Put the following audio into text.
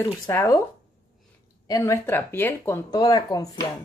Usado en nuestra piel con toda confianza.